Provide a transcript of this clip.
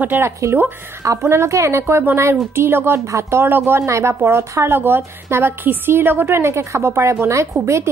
ৰাখিলোঁ। আপোনালোকে এনেকৈ বনাই ৰুটিৰ লগত, ভাতৰ লগত, নাইবা পৰঠাৰ লগত, নাইবা খিচিৰিৰ লগতো এনেকৈ খাব পাৰে বনাই, খুবেই।